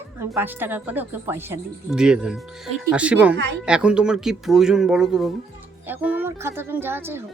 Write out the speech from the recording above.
আমি 5 টাকা করে ওকে পয়সা দিয়ে দিই। দিয়ে দেন। আর ওই টিফিনে শিবম, খাই। এখন তোমার কি প্রয়োজন বলো তো বাবু? এখন আমার খাতা পেন যা আছে।